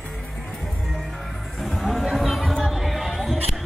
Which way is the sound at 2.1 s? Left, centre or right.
Centre.